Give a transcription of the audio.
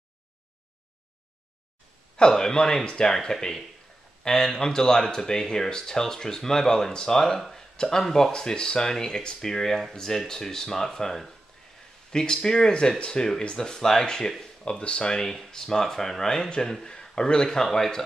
Hello, my name is Darren Keppy, and I'm delighted to be here as Telstra's Mobile Insider to unbox this Sony Xperia Z2 smartphone. The Xperia Z2 is the flagship of the Sony smartphone range, and I really can't wait to